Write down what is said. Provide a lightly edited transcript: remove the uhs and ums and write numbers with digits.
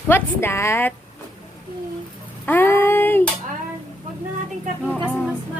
What's that? Ay! Ay, wag na natin katin kasi mas.